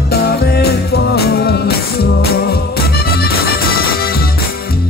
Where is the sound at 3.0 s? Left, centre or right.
Left.